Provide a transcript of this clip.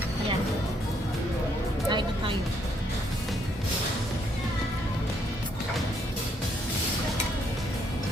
Ayan. Kain na tayo.